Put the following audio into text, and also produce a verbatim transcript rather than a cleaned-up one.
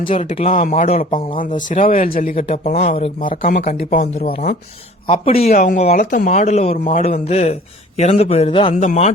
மஞ்சுவிரட்டுக்கெல்லாம் மாடு வளர்ப்பாங்களாம். அந்த சிராவயல் ஜல்லிக்கட்டு அப்போல்லாம் அவர் மறக்காமல் கண்டிப்பாக வந்துடுவாராம். அப்படி அவங்க வளர்த்த மாடுல ஒரு மாடு வந்து இறந்து போயிடுது. அந்த மாட்டு.